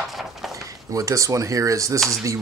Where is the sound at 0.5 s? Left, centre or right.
Right.